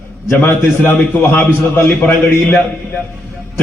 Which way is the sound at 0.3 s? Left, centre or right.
Left.